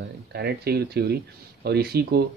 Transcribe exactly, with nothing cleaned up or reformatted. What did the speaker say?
Kinetic theory, और इसी को।